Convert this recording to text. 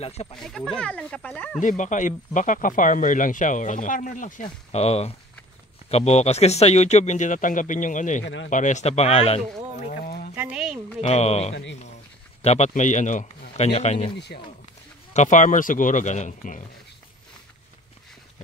Lang siya, May panay gulay. kapangalan ka pala. Hindi, baka ka-farmer lang siya or ano. Baka farmer lang siya. Oo. Kabokas. Kasi sa YouTube, hindi tatanggapin yung ano eh. Ganon. Parehas na pangalan. Ay, oo, may ka-name. May Oo. May kanim, oh. Dapat may ano, kanya-kanya. Ganun din siya, oh. Ka-farmer siguro, ganun. Oo.